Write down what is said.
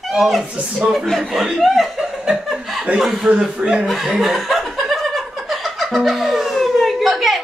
Oh, this is so freaking funny. Thank you for the free entertainment. Oh my God. Okay.